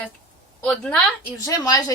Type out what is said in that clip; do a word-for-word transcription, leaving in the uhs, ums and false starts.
Одна і вже майже.